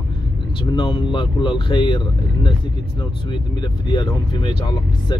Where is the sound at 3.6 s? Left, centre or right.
Centre.